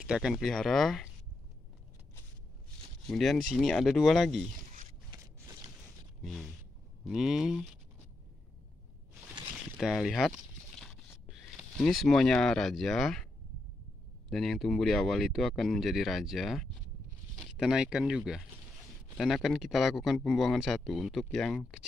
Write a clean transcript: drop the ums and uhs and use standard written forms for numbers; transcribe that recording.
Kita akan pelihara. Kemudian di sini ada dua lagi. Nih, ini kita lihat. Ini semuanya raja. Dan yang tumbuh di awal itu akan menjadi raja. Kita naikkan juga. Dan akan kita lakukan pembuangan satu untuk yang kecil.